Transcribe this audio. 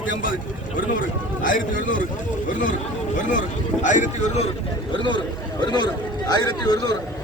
50, 100, 1100, 100, 100, 1100, 100, 100, 1100.